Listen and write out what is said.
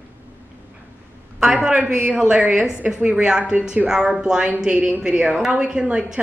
I thought it would be hilarious if we reacted to our blind dating video. Now we can like tell